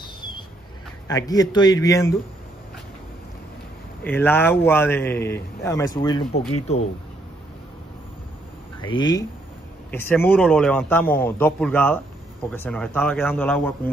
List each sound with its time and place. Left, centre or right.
0.0 s vehicle: centre
1.0 s a man's voice: centre
4.0 s a man's voice: centre; by 6.8 s left
8.8 s a man's voice: centre